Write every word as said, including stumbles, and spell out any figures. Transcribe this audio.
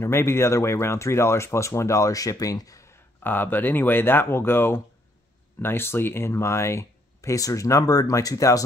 Or maybe the other way around, three dollars plus one dollar shipping. Uh, but anyway, that will go nicely in my Pacers numbered, my two thousand.